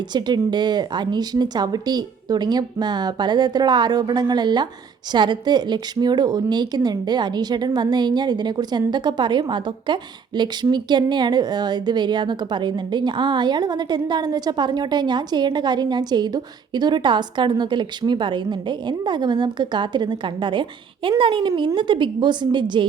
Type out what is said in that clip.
അടിച്ചിട്ടുണ്ട്, അനീഷിനെ ചവിട്ടി തുടങ്ങിയ പലതരത്തിലുള്ള ആരോപണങ്ങളെല്ലാം ശരത്ത് ലക്ഷ്മിയോട് ഉന്നയിക്കുന്നുണ്ട്. അനീഷേട്ടൻ വന്നു കഴിഞ്ഞാൽ ഇതിനെക്കുറിച്ച് എന്തൊക്കെ പറയും, അതൊക്കെ ലക്ഷ്മിക്ക് തന്നെയാണ് ഇത് വരിക എന്നൊക്കെ പറയുന്നുണ്ട്. അയാൾ വന്നിട്ട് എന്താണെന്ന് വെച്ചാൽ പറഞ്ഞോട്ടെ, ഞാൻ ചെയ്യേണ്ട കാര്യം ഞാൻ ചെയ്തു, ഇതൊരു ടാസ്ക്കാണെന്നൊക്കെ ലക്ഷ്മി പറയുന്നുണ്ട്. എന്താകുമെന്ന് നമുക്ക് കാത്തിരുന്ന് കണ്ടറിയാം. എന്താണെങ്കിലും ഇന്നത്തെ ബിഗ് ബോസിന്റെ.